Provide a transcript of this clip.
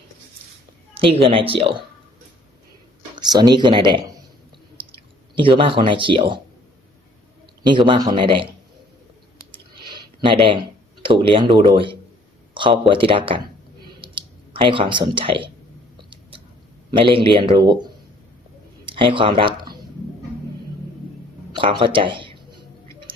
นี่คือนายเขียว ส่วนนี้คือนายแดง นี่คือบ้านของนายเขียว นี่คือบ้านของนายแดง นายแดงถูกเลี้ยงดูโดย ครอบครัวที่รักกัน ให้ความสนใจ ไม่เร่งเรียนรู้ ให้ความรัก ความเข้าใจ